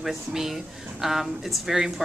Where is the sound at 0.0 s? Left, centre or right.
Centre.